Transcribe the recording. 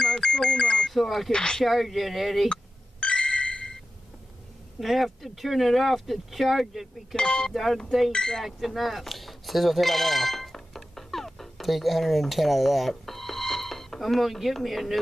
My phone off so I can charge it, Eddie. I have to turn it off to charge it because the darn thing's acting up. Says what's right now. 310 out of that. I'm gonna get me a new.